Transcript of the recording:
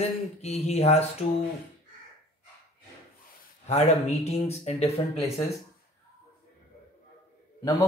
Ki he has to had a meetings in different places. Number